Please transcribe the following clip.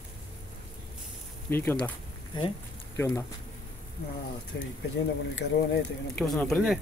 ¿Y qué onda? ¿Eh? ¿Qué onda? No, estoy peleando con el carbón este que no ¿Qué pasa, no prende?